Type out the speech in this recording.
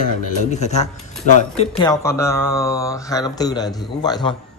Hàng này lớn đi khai thác. Rồi tiếp theo con 254 này thì cũng vậy thôi.